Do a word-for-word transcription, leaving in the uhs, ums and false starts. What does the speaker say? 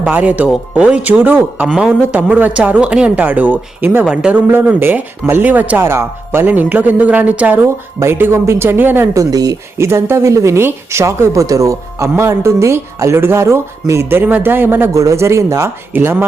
భార్యతో, ఓయ్ చూడు, అమ్మ ఉన్న తమ్ముడు వచ్చారు అని అంటాడు. ఈమె వంట రూమ్ లో నుండే మళ్ళీ వచ్చారా, వాళ్ళని ఇంట్లోకి ఎందుకు రానిచ్చారు, బయటికి పంపించండి అని అంటుంది. ఇదంతా వీళ్ళు విని షాక్ అయిపోతారు. అమ్మ అంటుంది, అల్లుడు గారు మీ ఇద్దరి మధ్య ఏమన్నా గొడవ జరిగిందా, ఇలా?